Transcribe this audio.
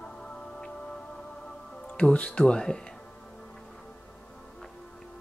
तोच तो आहे.